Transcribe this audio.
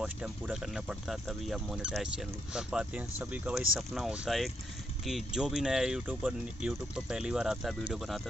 Watch time पूरा करना पड़ता है, तभी आप मोनेटाइज चैनल कर पाते हैं। सभी का वही सपना होता है एक कि जो भी नया यूट्यूब पर पहली बार आता है, वीडियो बनाता है।